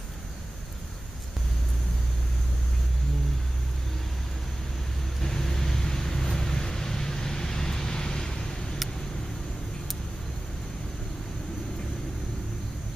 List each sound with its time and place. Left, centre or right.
5.2 s vehicle: centre